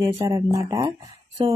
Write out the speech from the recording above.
చేశారనమాట. సో.